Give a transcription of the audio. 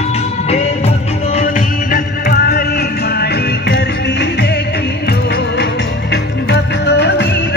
એ ભક્તોની રખવાળી માડી કરતી દેખી લો, ભક્તોની.